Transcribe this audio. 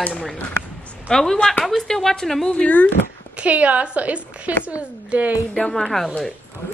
In the morning. Are we still watching the movie? Okay, you all. So it's Christmas Day. Don't my how look.